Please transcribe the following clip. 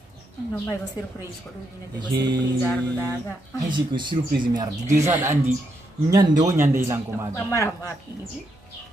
Non ɓay ko surprise ko ɗum inete ko surprise arduɗaa ga. Hay si ko surprise mi ardi. Déjà aɗa anndi ñande o ñande ilan ko maaga. Mara ma piiɗi.